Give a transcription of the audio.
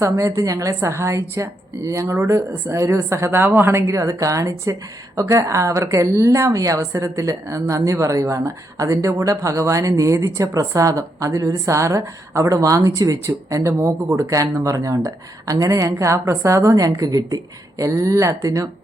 സമയത്ത് ഞങ്ങളെ സഹായിച്ച, ഞങ്ങളോട് ഒരു സഹതാപമാണെങ്കിലും അത് കാണിച്ച് ഒക്കെ അവർക്കെല്ലാം ഈ അവസരത്തിൽ നന്ദി പറയുവാണ്. അതിന്റെ കൂടെ ഭഗവാനെ നേദിച്ച പ്രസാദം അതിലൊരു സാറ് അവിടെ വാങ്ങിച്ചു വെച്ചു എന്റെ മോക്ക് കൊടുക്കാനെന്നും പറഞ്ഞുകൊണ്ട്. അങ്ങനെ ഞങ്ങൾക്ക് ആ പ്രസാദവും ഞങ്ങൾക്ക് കിട്ടി. എല്ലാത്തിനും.